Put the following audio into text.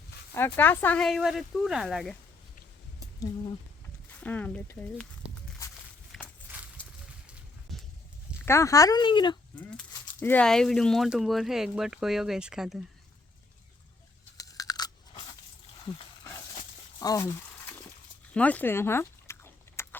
આ કાસા હે એ વારે તુરા લાગે. હા, બેઠો. કા સારું નીકળ્યો. જો આ એવડું મોટું બોર છે, એક બટકો યોગેશ ખાધો. ઓહો, મસ્ત. હા.